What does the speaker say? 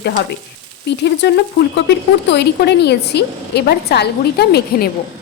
হবে। পিঠের জন্য ফুলকপির পুর তৈরি করে নিয়েছি। এবার চালগুড়িটা মেখে নেব।